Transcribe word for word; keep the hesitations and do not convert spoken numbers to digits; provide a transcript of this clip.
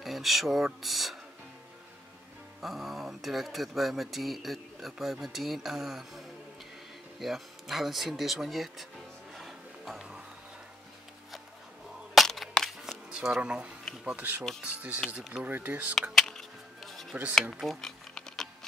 And shorts, um, directed by Madine. Uh, by Madine. Uh, yeah, I haven't seen this one yet. Uh, so I don't know about the shorts. This is the Blu-ray disc. Pretty simple.